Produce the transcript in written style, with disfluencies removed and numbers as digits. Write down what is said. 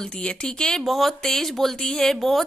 है, ठीक है, बहुत तेज बोलती है, बहुत।